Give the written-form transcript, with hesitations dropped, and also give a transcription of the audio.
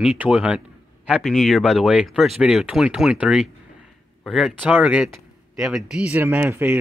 New toy hunt. Happy New Year, by the way. First video of 2023. We're here at Target. They have a decent amount of